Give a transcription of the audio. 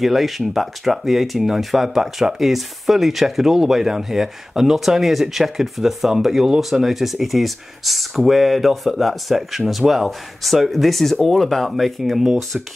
Regulation backstrap, the 1895 backstrap, is fully checkered all the way down here, and not only is it checkered for the thumb, but you'll also notice it is squared off at that section as well. So this is all about making a more secure